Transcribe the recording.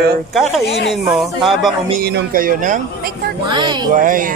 Kakainin mo habang umiinom kayo ng May wine. Wine.